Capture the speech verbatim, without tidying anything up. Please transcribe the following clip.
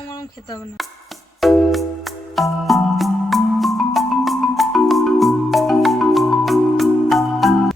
গরম খেতে হবে না।